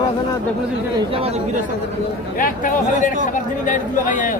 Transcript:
এক টাকা খাবার জিনিস নাই।